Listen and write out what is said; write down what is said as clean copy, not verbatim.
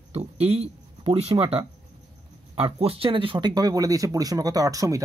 তো এই পরিসীমাটা আর কোশ্চেনে যে সঠিকভাবে বলে দিয়েছে পরিসীমা কত 800 মিটার।